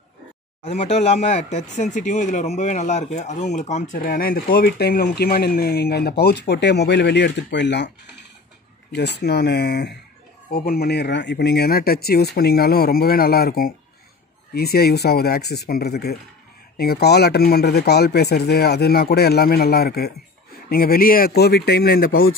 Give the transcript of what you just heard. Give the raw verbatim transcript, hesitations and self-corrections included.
அது மட்டும் இல்லாமல் டச் சென்சிட்டிவும் இதில் ரொம்பவே நல்லாயிருக்கு. அதுவும் உங்களுக்கு காமிச்சிடுறேன். ஏன்னா இந்த கோவிட் டைமில் முக்கியமாக நீங்கள் இந்த பவுச் போட்டு மொபைலை வெளியே எடுத்துகிட்டு போயிடலாம். ஜஸ்ட் நான் ஓப்பன் பண்ணிடுறேன். இப்போ நீங்கள் என்ன டச் யூஸ் பண்ணிங்கனாலும் ரொம்பவே நல்லாயிருக்கும். ஈஸியாக யூஸ் ஆகுது ஆக்சஸ் பண்ணுறதுக்கு. நீங்கள் கால் அட்டன் பண்ணுறது, கால் பேசுகிறது, அதுனா கூட எல்லாமே நல்லாயிருக்கு. நீங்கள் வெளியே கோவிட் டைமில் இந்த பவுச்.